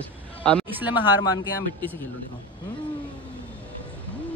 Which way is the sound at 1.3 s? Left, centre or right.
Centre.